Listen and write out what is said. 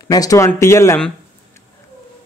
Next one TLM.